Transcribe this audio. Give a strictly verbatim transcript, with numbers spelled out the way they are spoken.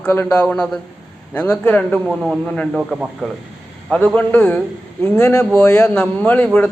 മക്കളുണ്ടാവണത്? ഞങ്ങൾക്ക് രണ്ടും മൂന്നും ഒന്നും രണ്ടും ഒക്കെ മക്കൾ. അതുകൊണ്ട് ഇങ്ങനെ പോയാൽ നമ്മളിവിടെ.